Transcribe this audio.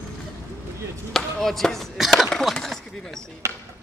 Oh, Jesus. Jesus could be my savior.